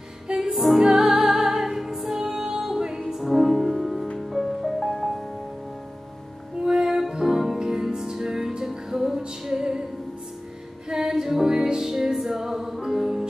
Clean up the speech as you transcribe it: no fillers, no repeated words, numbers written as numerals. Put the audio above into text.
And skies are always blue, where pumpkins turn to coaches and wishes all come.